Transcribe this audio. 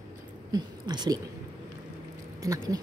Asli enak ini.